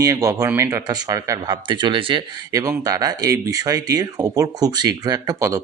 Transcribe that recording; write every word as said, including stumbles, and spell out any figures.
নিয়ে গভর্নমেন্ট অর্থাৎ সরকার ভাবতে চলেছে এবং তারা এই বিষয়টির ওপর খুব শীঘ্র একটা পদক্ষেপ।